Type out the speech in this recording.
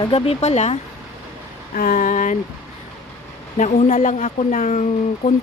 Kagabi pala, nauna lang ako ng konti.